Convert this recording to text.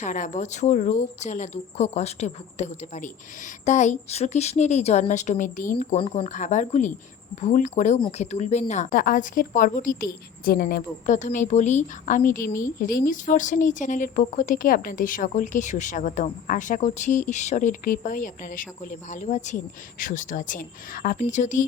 সারা বছর রোগ জ্বালা দুঃখ কষ্টে ভুগতে হতে পারে। তাই শ্রীকৃষ্ণের এই জন্মাষ্টমীর দিন কোন কোন খাবারগুলি ভুল করেও মুখে তুলবেন না, তা আজকের পর্বটিতে জেনে নেব। প্রথমেই বলি, আমি রিমি, রিমিস ভার্সন এই চ্যানেলের পক্ষ থেকে আপনাদের সকলকে সুস্বাগতম। আশা করছি ঈশ্বরের কৃপায় আপনারা সকলে ভালো আছেন, সুস্থ আছেন। আপনি যদি